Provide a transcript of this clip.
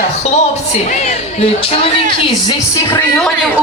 Хлопці, чоловіки зі всіх регіонів.